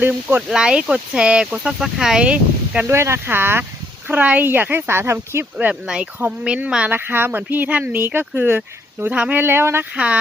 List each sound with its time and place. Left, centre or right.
0.0 s speech: right
0.4 s speech: centre
2.8 s speech: right
5.8 s speech: centre
6.9 s speech: right
9.9 s speech: centre